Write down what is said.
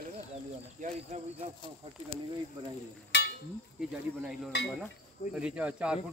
जाली वाला। यार इतना इतना खर्च करने का एक बना ही लेना, ये जाली बनाई लो लंबा ना, 4 फुट।